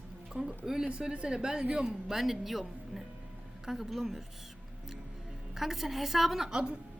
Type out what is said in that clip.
Kanka öyle söylesene, ben de diyorum, ben de diyorum. Ne? Kanka bulamıyoruz. Kanka sen hesabını adın.